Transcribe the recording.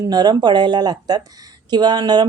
नरम पडायला लागतात किंवा नरम.